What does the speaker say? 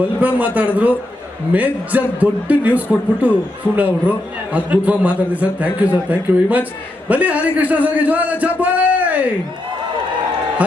ಸ್ವಲ್ಪ ಮಾತಾಡಿದ್ರು, ಮೇಜರ್ ದೊಡ್ಡ ನ್ಯೂಸ್ ಕೊಟ್ಬಿಟ್ಟು ಸುಮ್ಮನೆ ಆಗ್ಬಿಟ್ರು. ಅದ್ಭುತವಾಗಿ ಮಾತಾಡಿದ್ರಿ sir. Thank you sir, thank you very much. ಬನ್ನಿ, ಹರಿಕೃಷ್ಣ ಸರ್ಗೆ ಜೋರಾದ ಚಪ್ಪಾಳೆ.